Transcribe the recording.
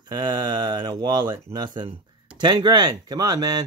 And a wallet, nothing. 10 grand. Come on, man.